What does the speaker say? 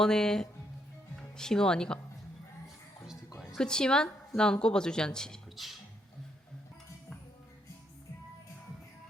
원의 신호 아니가. 그럴 수도 있고 아닐 수도 그치만 난 꼽아주지 않지. 그렇지.